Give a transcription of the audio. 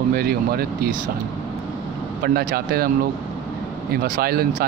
मेरी उम्र है 30 साल। पढ़ना चाहते थे हम लोग, वसाइल इंसान।